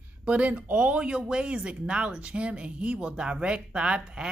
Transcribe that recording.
But in all your ways acknowledge him, and he will direct thy path.